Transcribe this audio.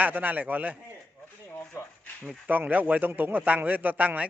ตัวนั้นแหละก่อนเลย ไม่ต้อง เดี๋ยวอวยตรงๆ ก็ตั้งเลย ตัวตั้งไหน